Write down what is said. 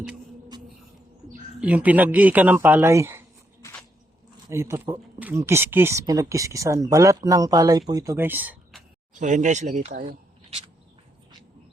Yung pinag-iika ng palay. Ay, ito po, yung kiskis, pinagkiskisan. Balat ng palay po ito guys. So ayan guys, lagay tayo.